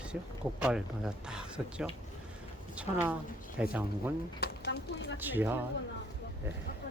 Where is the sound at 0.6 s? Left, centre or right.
Centre.